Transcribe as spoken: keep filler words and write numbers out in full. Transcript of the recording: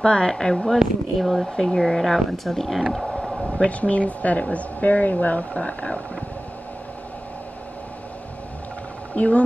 But I wasn't able to figure it out until the end, which means that it was very well thought out. You will